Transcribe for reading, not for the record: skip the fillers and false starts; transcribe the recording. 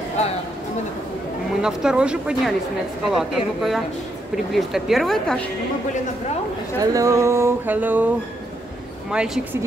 Мы на второй же поднялись на эскалатор. Ну-ка я приближу. Это первый этаж? Мы были на ground. Hello, hello. Мальчик сидит.